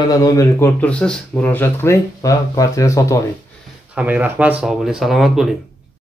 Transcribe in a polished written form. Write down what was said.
Nomerini ko'rib turibsiz, murojaat qiling va kvartirani sotib oling. Hammaga rahmat, sog' bo'ling, salomat bo'ling.